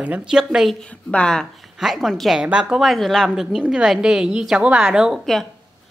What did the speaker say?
Lắm. Trước đây bà hãy còn trẻ, bà có bao giờ làm được những cái vấn đề như cháu bà đâu kìa.